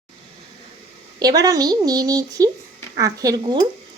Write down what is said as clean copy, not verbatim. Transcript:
এবার আমি নিয়ে নিয়েছি আখের গুড়।